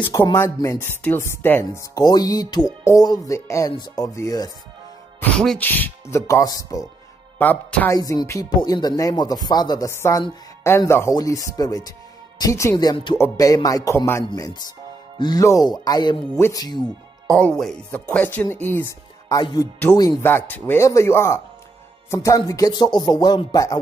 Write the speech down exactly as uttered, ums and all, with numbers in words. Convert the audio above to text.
Commandment still stands. Go ye to all the ends of the earth. Preach the gospel, baptizing people in the name of the Father, the Son, and the Holy Spirit, teaching them to obey my commandments. Lo, I am with you always. The question is, are you doing that wherever you are? Sometimes we get so overwhelmed by our